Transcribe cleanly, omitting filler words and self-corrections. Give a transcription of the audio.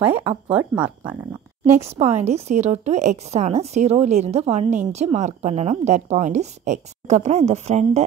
Upward mark பண்ணணும். Next point is 0 to X ஆன 0லிருந்து 1 inch mark பண்ணணும். That point is X. அதுக்கப்புறம் இந்த ஃப்ரண்ட்.